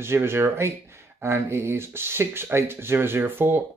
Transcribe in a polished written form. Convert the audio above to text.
008, and it is 68004.